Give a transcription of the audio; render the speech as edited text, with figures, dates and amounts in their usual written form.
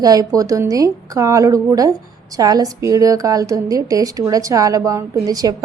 అయిపోతుంది. కాలుడు కూడా చాలా స్పీడ్గా కాలుతుంది. టేస్ట్ కూడా చాలా బాగుంటుంది.